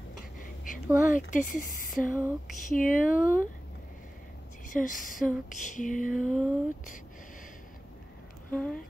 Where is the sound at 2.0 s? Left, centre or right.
Centre.